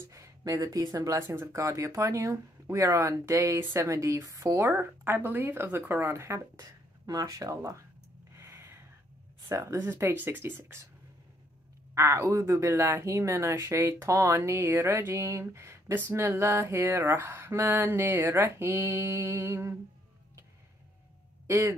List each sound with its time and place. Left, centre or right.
0.1 s speech: right
1.2 s speech: right
1.5 s speech: right
4.6 s speech: right
7.1 s speech: right
8.4 s a sound: right
9.5 s speech: right
9.8 s speech: right
11.9 s speech: right
21.5 s speech: right